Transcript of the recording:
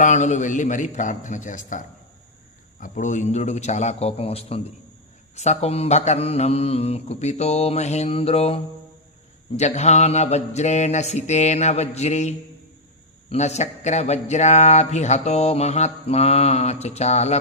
ప్రాణులు వెళ్ళి మరీ ప్రార్థన చేస్తారు. అప్పుడు ఇంద్రుడికి చాలా కోపం వస్తుంది. సకుంభకర్ణం కుపితో మహేంద్రో జఘాన వజ్రేణ సితేన వజ్రి న శక్ర వజ్రాభిహతో మహాత్మా చచాల.